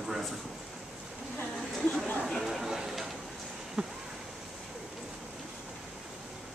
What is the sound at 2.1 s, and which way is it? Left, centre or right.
Speech, centre.